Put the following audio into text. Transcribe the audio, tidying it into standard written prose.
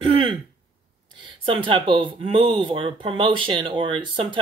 Some type of move or promotion or some type